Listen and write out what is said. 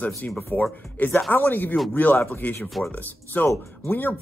I've seen before is that I want to give you a real application for this. So when you're